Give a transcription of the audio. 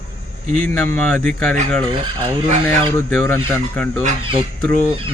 ಈ ನಮ್ಮ ಅಧಿಕಾರಿಗಳು ಅವರನ್ನೇ ಅವರು ದೇವ್ರಂತ ಅಂದ್ಕೊಂಡು ಭಕ್ತರು.